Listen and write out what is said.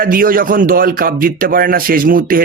দিয়েও যখন দল কাপ জিততে পারে না, শেষ মুহূর্তে।